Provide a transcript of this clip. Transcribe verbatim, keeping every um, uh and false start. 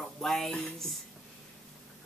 Ways.